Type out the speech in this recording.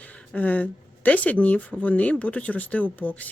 10 днів вони будуть рости у боксі.